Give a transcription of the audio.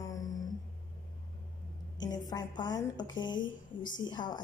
In a frying pan. Okay, you see how I